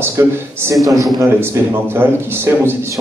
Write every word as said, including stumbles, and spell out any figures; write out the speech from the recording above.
Que c'est un journal expérimental qui sert aux éditions.